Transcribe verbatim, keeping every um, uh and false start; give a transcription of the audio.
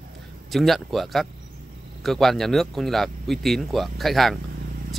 Chứng nhận của các cơ quan nhà nước cũng như là uy tín của khách hàng.